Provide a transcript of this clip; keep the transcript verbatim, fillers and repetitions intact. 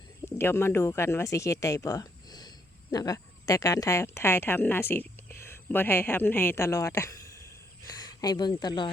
เดี๋ยวมาดูกันว่าสิเฮ็ดได้บ่ นะคะแต่การถ่ายถ่ายทำน่าสิ บ่ถ่ายทำให้ตลอด ให้เบิ่งตลอด